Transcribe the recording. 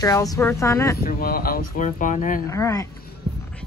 Ellsworth on it? Mr. Ellsworth on it. All right.